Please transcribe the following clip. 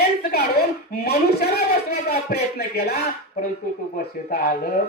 काढून मनुष्याला बसवायचा प्रयत्न केला, परंतु तो बसवता आलं.